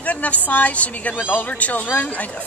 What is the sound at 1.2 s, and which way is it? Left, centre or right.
Speech, left.